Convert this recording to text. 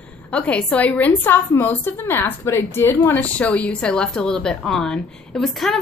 Okay, so I rinsed off most of the mask, but I did want to show you, so I left a little bit on. It was kind of